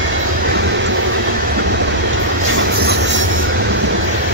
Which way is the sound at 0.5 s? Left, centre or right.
Right.